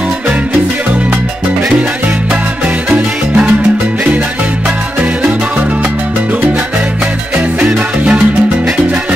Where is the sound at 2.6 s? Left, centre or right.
Right.